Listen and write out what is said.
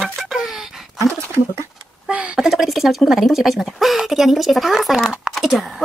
안쪽으로 살짝 한번 볼까? 와, 어떤 초콜릿 비스킷이 나올지 궁금하다. 냉동실에 빨리 집어넣자. 와, 드디어 냉동실에서 다 얼었어요. 이죠.